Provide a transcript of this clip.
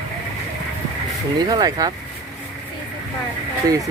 ถุงนี้เท่าไหร่ครับ 40 บาทค่ะ 40